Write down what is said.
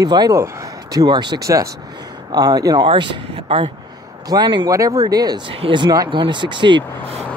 Vital to our success. You know, our planning, whatever it is, is not going to succeed.